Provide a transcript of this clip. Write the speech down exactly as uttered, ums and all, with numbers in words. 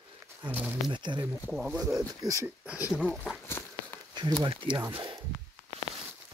Allora lo metteremo qua, guardate che sì, se no ci ribaltiamo.